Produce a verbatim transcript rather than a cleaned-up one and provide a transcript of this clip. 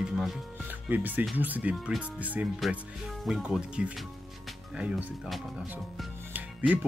Human being. Wey be say you still dey breathe the same breath when God give you. Na you sit up and down so. The people.